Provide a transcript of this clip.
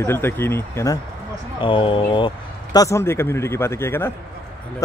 دلته کینی که نه، او تاسو هم دې کمیونټي کې پاتې کېږئ که نه؟